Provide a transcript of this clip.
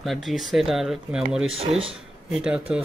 আপনার রিসেট আর memory switch, এটা তো।